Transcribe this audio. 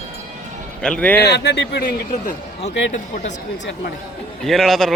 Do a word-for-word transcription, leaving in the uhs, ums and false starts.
ಅಲ್ರಿ. ಅದನ್ನ ಡಿಪಿ ಹಿಂಗೆ ಇಟ್ಟದ್ದು, ಅವ್ನ ಕೈ ಇಟ್ಟದ್ದು photo screen set ಮಾಡಿ. ಏನ್ ಹೇಳತ್ತಾರ?